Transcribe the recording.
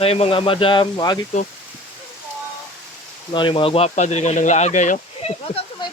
Ay mga madam, maagi ko. No, yung mga gwapa diri nga nang laagay oh. Welcome to my